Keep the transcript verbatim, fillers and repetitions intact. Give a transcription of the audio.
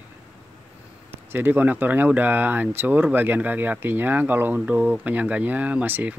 Jadi konektornya udah hancur bagian kaki-kakinya, kalau untuk penyangganya masih